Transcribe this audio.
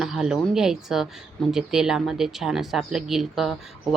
हलवून घ्यायचं, म्हणजे तेलामध्ये छान असं आपलं गिलकं.